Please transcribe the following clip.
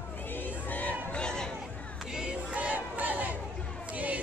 Sí se puede, sí se puede.